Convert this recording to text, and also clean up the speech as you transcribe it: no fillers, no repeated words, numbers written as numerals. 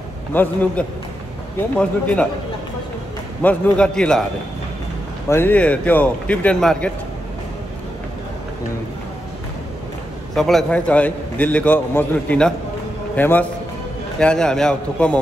मजनुका के मजनु टिला, मजनुका टिला अरे भनेपछि त्यो टिबेटन मार्केट सबैलाई थाहै छ है, दिल्लीको मजनु टिला फेमस। त्यहाँ चाहिँ हामी अब थुक्पा।